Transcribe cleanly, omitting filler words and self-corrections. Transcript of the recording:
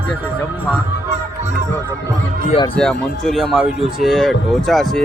ગયા છે જમવા. અને જો જમવાનું તૈયાર છે. આ મંચુરિયમ આવી ગયું છે, ઢોસા છે.